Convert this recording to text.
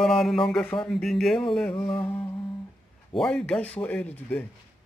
Nonke sanibingelela. Why you guys so early today?